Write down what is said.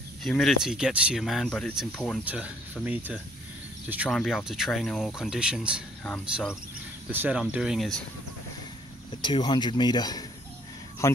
Humidity gets you, man, but it's important for me to just try and be able to train in all conditions. So the set I'm doing is a 200 meter,